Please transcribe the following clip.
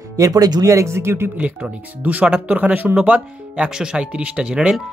এরপরে junior executive electronics 278খানা শূন্যপদ, 137টা general.